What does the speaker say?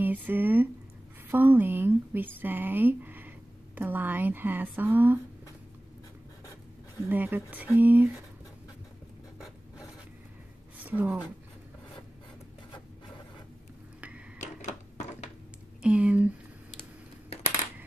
Is falling, we say the line has a negative slope. In